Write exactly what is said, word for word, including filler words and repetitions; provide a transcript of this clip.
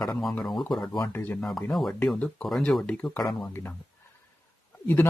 கடன் வாங்குறவங்களுக்கு ஒரு அட்வான்டேஜ் என்ன அப்படின்னா, வட்டி வந்து குறைஞ்ச வட்டிக்கு கடன் வாங்கினாங்க. இதனால.